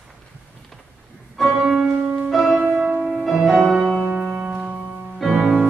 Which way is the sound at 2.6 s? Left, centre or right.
Centre.